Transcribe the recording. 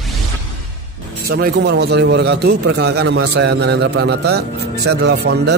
Assalamualaikum warahmatullahi wabarakatuh. Perkenalkan, nama saya Narendra Pranata. Saya adalah founder